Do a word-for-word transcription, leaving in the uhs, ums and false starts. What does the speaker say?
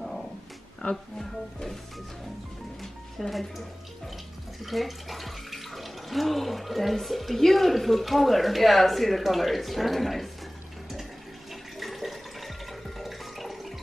Oh. Okay. I hope this is going to be. Can I help you? It's okay. Oh, that is beautiful color. Yeah, see the color, it's really nice.